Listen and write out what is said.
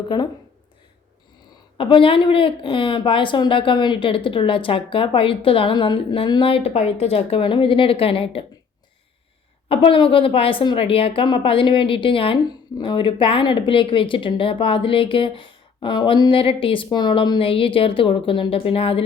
കൊടുക്കണം. അപ്പോൾ ഞാനിവിടെ പായസം ഉണ്ടാക്കാൻ വേണ്ടിയിട്ട് എടുത്തിട്ടുള്ള ചക്ക പഴുത്തതാണ്. നന്നായിട്ട് പഴുത്ത ചക്ക വേണം ഇതിനെടുക്കാനായിട്ട്. അപ്പോൾ നമുക്കൊന്ന് പായസം റെഡിയാക്കാം. അപ്പോൾ അതിന് വേണ്ടിയിട്ട് ഞാൻ ഒരു പാൻ അടുപ്പിലേക്ക് വെച്ചിട്ടുണ്ട്. അപ്പോൾ അതിലേക്ക് 1.5 ടീസ്പൂണോളം നെയ്യ് ചേർത്ത് കൊടുക്കുന്നുണ്ട്. പിന്നെ അതിൽ